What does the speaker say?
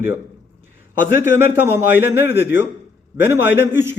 Diyor. Hazreti Ömer tamam, ailen nerede diyor. Benim ailem 3